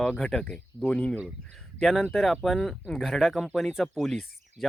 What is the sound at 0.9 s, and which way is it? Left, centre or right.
Speech, left.